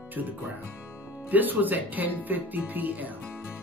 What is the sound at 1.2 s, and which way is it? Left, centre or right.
Speech, right.